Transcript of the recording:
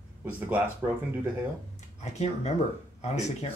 Was the glass broken due to hail? I can't remember. Honestly, can't.